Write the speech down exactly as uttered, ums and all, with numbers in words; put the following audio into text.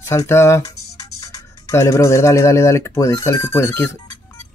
Salta. Dale, brother, dale, dale, dale, que puedes, dale que puedes. Aquí es.